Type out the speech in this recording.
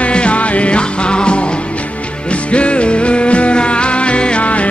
It's good.